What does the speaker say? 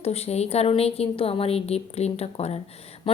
তো সেই কারণেই কিন্তু আমার এই ডিপ ক্লিনটা করার।